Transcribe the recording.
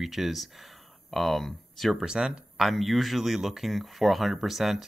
Reaches 0%. I'm usually looking for 100%.